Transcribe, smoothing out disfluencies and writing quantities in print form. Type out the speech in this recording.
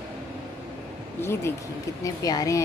ये देखिए कितने प्यारे हैं।